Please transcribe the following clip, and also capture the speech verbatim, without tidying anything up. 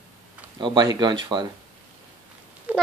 Olha o barrigão de fora.